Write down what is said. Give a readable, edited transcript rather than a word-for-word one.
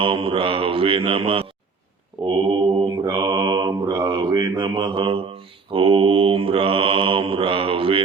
Rahway नमः। ॐ Ram Rahway नमः। ॐ Ram Rahway.